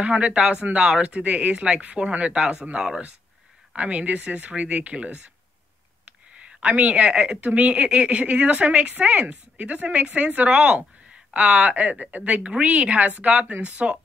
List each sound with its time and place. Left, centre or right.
0.0 s a woman's voice: right
2.3 s speech: centre
3.7 s a woman's voice: right
6.3 s a sound: right
7.0 s speech: centre
7.3 s a woman's voice: right